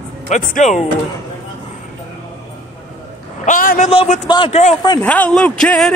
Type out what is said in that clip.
Let's go. I'm in love with my girlfriend, Hello Kitty.